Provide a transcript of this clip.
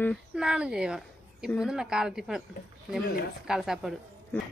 நானும் செய்வேன். இப்போ வந்து நான் காலை டிஃபன், காலை சாப்பாடு.